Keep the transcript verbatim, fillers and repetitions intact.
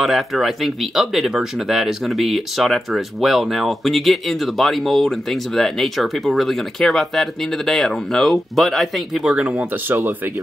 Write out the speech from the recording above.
After. I think the updated version of that is going to be sought after as well. Now, when you get into the body mold and things of that nature, are people really going to care about that at the end of the day? I don't know. But I think people are going to want the Solo figure.